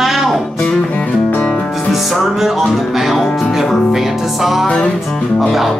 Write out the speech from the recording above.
Mount. Does the Sermon on the Mount ever fantasize about